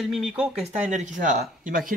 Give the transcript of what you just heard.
El mímico que está energizada. Imaginen.